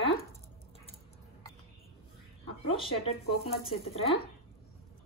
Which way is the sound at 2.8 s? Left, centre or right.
Centre.